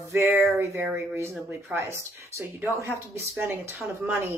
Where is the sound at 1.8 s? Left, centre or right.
Right.